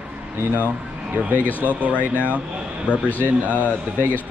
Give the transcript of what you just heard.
You know, you're Vegas local right now, representing the Vegas.